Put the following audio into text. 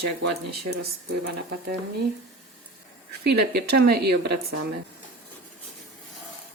Jak ładnie się rozpływa na patelni. Chwilę pieczemy i obracamy.